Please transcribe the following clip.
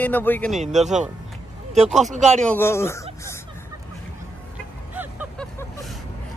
नबोइकन हिँड्दो रहेछ। त्यो कसको गाडीमा गएको?